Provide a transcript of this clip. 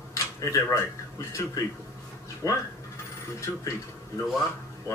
Ain't that right? We two people. What? We two people. You know why?